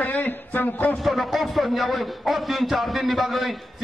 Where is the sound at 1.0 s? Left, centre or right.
Centre.